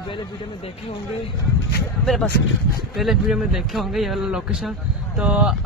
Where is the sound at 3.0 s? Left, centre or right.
Centre.